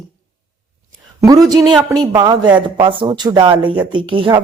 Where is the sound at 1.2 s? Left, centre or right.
Centre.